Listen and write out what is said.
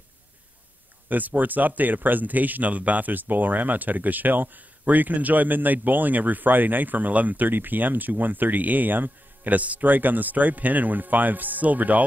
The Sports Update, a presentation of the Bathurst Bowlerama at Tettegouche Hill, where you can enjoy midnight bowling every Friday night from 11:30 p.m. to 1:30 a.m. Get a strike on the stripe pin and win $5 silver.